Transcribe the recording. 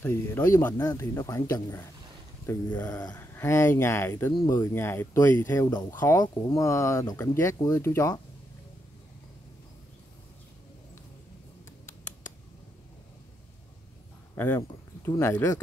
Thì đối với mình á, thì nó khoảng chừng từ 2 ngày đến 10 ngày tùy theo độ khó của độ cảnh giác của chú chó. Chú này rất là